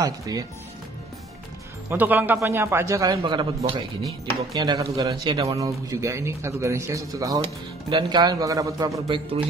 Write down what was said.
Gitu ya. Untuk kelengkapannya apa aja, kalian bakal dapat box kayak gini. Di boxnya ada kartu garansi, ada manual book juga. Ini kartu garansinya 1 tahun. Dan kalian bakal dapat paper bag tulis.